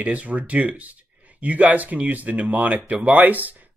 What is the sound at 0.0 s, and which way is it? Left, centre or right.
Speech, right.